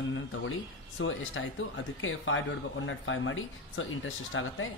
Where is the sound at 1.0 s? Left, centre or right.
Left.